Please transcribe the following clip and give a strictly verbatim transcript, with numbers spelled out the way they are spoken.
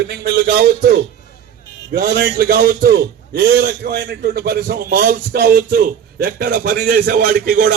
Spinning mill కావచ్చు, గ్రానైట్లు కావచ్చు, ఏ రకమైనటువంటి పరిశ్రమ, మాల్స్ కావచ్చు, ఎక్కడ పనిచేసే వాడికి కూడా.